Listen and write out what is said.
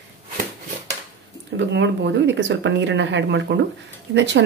ಇವಾಗ ನೋಡ್ಬೋದು, ಇದಕ್ಕೆ ಸ್ವಲ್ಪ ನೀರನ್ನು ಆ್ಯಡ್ ಮಾಡಿಕೊಂಡು ಇದನ್ನ ಚೆನ್ನಾಗಿ.